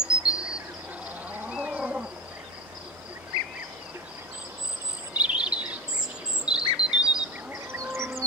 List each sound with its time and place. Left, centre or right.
0.0 s a sound: centre
1.5 s insect: centre
5.1 s bird vocalization: centre
6.4 s cricket: centre
7.7 s bird: right